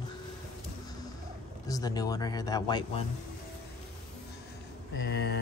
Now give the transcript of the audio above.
This is the new one right here, that white one. And